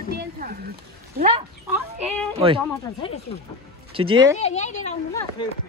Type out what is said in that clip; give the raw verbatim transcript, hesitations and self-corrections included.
ल ए टमाटर छ यसमा। छुजी। यहीँ लिएर आउनु ल।